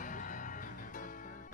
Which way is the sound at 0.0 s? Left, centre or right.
Left.